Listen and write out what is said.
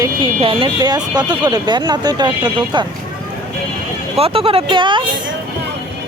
দেখি ভ্যানে পেঁয়াজ কত করে? ভ্যান না তো, এটা একটা দোকান। কত করে পেঁয়াজ?